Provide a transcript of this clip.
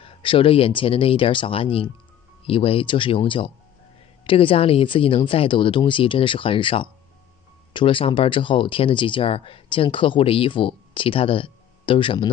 守着眼前的那一点小安宁，以为就是永久。这个家里自己能带走的东西真的是很少，除了上班之后添的几件见客户的衣服，其他的都是什么呢？